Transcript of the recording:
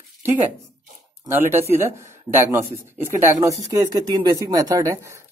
ठीक है। Now let us see the diagnosis. इसके डायग्नोसिस के इसके तीन बेसिक मेथड है।